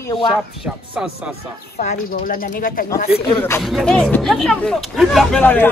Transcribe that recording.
Sharp sharp, san san san. Fari b'aw la na ne ka taa ni ka E bɛ ka taa. I bila bɛɛ la dɛ.